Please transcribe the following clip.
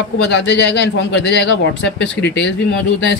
आपको बता दिया जाएगा, इन्फॉर्म कर दिया जाएगा। व्हाट्सएप पे इसकी डिटेल्स भी मौजूद हैं।